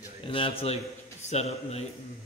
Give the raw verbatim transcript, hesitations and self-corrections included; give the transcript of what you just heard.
And that's like setup night. And